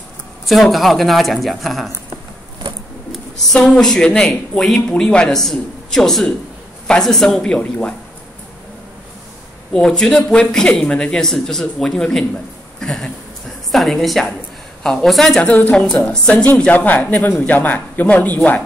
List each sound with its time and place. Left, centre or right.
0.5 s a woman's voice: centre
3.1 s speech: centre
9.7 s a woman's voice: centre
15.4 s speech: centre